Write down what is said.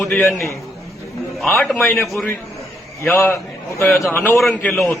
मोदी यांनी 8 महिन्यापूर्वी या पुतळ्याचं अनावरण केलं होतं.